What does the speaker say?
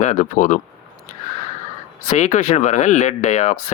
அது போதும். So equation பாருங்கள், let dioxide.